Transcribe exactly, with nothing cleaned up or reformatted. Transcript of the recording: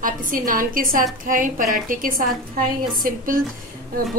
आप इसे नान के साथ खाएं, पराठे के साथ खाएं या सिंपल।